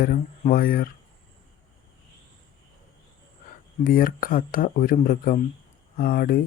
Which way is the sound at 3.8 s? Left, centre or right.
Left.